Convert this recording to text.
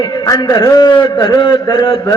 आणि धरत धरत धरत.